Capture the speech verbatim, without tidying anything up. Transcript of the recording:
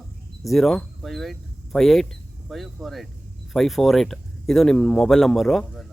Zero five eight five eight five four eight. Five four eight. ಇದು ನಿಮ್ಮ mobile number.